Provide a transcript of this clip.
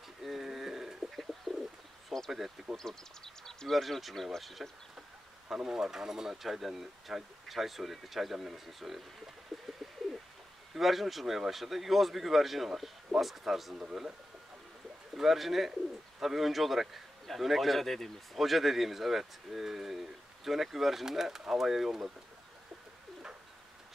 Sohbet ettik, oturduk. Güvercin uçurmaya başlayacak. Hanımı vardı. Hanımına çay söyledi. Çay demlemesini söyledi. Güvercin uçurmaya başladı. Yoz bir güvercini var. Baskı tarzında böyle. Güvercini tabii önce olarak Yani hoca dediğimiz. Hoca dediğimiz, evet. Dönek güvercinle havaya yolladı.